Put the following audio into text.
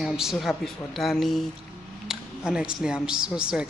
I'm so happy for Danny. Honestly, I'm so, so.